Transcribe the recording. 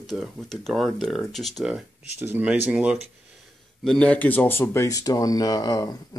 With the guard there. Just an amazing look. The neck is also based on